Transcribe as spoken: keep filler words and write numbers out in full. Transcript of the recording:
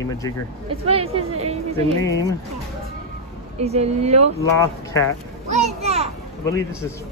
Jigger. It's what it says. It The name is a Loth. Loth cat. What is that? I believe this is.